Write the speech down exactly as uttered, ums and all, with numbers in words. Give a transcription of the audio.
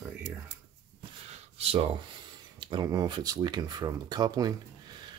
Right here. So I don't know if it's leaking from the coupling.